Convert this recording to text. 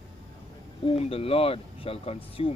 Whom the Lord shall consume.